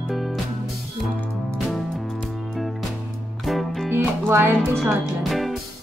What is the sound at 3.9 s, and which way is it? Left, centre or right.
Music, right.